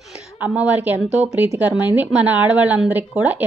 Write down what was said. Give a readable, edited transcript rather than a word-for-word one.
అమ్మవారికి ఎంతో ప్రీతికరమైంది. మన ఆడవాళ్ళందరికీ కూడా.